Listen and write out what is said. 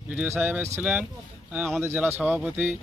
BDO সাহেব এসেছিলেন, আমাদের জেলা সভাপতি।